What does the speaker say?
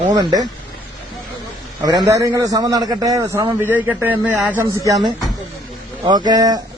മൂന്നുണ്ട്. അവരെന്തായാലും നിങ്ങളുടെ ശ്രമം നടക്കട്ടെ, ശ്രമം വിജയിക്കട്ടെ എന്ന് ആശംസിക്കാന്ന്. ഓക്കെ.